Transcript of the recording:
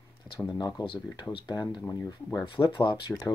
That's when the knuckles of your toes bend, and when you wear flip-flops, your